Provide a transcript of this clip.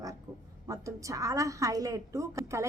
Work మొత్తం చాలా highlight.